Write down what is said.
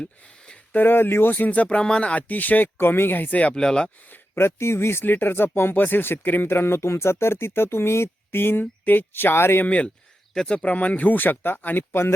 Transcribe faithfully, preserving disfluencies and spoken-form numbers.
तर लिहोसिनचं प्रमाण अतिशय कमी घ्यायचं आहे आपल्याला. प्रति वीस लिटरचा पंप असेल शेतकरी मित्रांनो तुमचा, तर तिथं तुम्ही तीन ते चार एम एल त्याचं प्रमाण घेऊ शकता आणि पंधरा.